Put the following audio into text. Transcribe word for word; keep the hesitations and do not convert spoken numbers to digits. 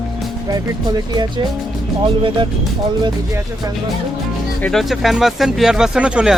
ড্রাইফিট quality আছে, all weather all weather আছে fan বাসন। এটা হচ্ছে ফ্যান বাসছেন, প্লেয়ার বাসছেনও চলে।